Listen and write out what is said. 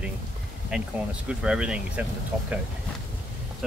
And cornice, good for everything except for the top coat. So